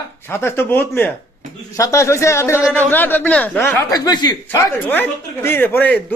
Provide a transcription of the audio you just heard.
27 তো বহুত মেয়া। 27 হয়েছে, না পারবি না। 27 বেশি। তিন পরে।